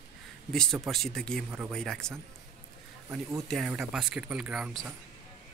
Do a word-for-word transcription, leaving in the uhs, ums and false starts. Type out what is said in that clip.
विश्व प्रसिद्ध गेमहरू भइरहेका छन्। अनि ऊ त्यहाँ एउटा बास्केटबल ग्राउन्ड छ।